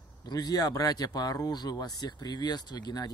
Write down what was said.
Друзья, братья по оружию, вас всех приветствую. Геннадий.